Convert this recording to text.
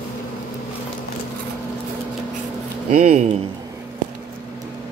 Mmm.